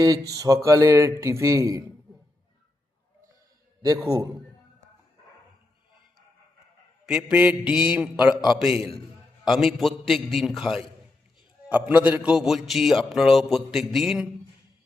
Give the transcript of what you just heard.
সকালের টিফিন দেখুন, পেঁপে, ডিম আর আপেল আমি প্রত্যেক দিন খাই। আপনাদেরকেও বলছি, আপনারাও প্রত্যেক দিন।